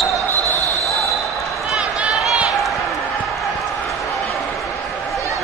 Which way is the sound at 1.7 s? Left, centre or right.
Centre.